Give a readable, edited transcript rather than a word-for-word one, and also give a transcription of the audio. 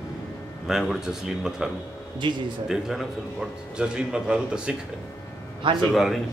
मैं और जसलीन मथारू। जी जी सर। देख लेना फिल्म, और जसलीन मथारू तो सिख है। हाँ जी। सरदारनी।